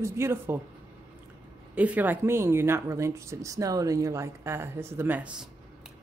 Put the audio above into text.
Was beautiful. If you're like me and you're not really interested in snow, then you're like, ah, this is a mess.